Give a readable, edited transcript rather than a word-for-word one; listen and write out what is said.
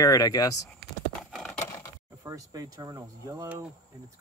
I guess. The first spade terminal is yellow, and it's